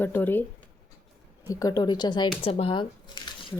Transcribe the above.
कटोरी, ही कटोरीच्या साईडचा भाग.